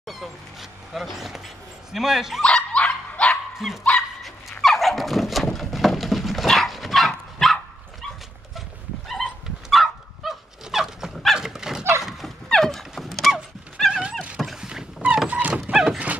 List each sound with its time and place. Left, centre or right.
0.0 s a sound: centre
1.9 s speech: centre
2.4 s dog: centre
3.5 s dog: centre
4.2 s a sound: centre
7.4 s dog: centre
9.7 s dog: centre
15.2 s dog: right
15.7 s dog: centre